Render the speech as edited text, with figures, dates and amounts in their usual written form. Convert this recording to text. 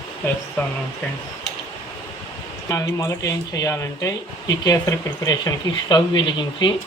వేస్తాను ఫ్రెండ్స్. దాన్ని మొదట ఏం చేయాలంటే ఈ కేసరి ప్రిపరేషన్కి స్టవ్ వెలిగించి.